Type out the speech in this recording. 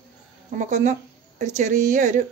നമുക്കൊന്ന് ഒരു ചെറിയ ഒരു